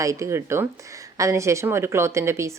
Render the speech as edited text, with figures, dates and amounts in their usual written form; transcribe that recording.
ആയിട്ട് കിട്ടും. അതിനുശേഷം ഒരു ക്ലോത്തിന്റെ പീസ്.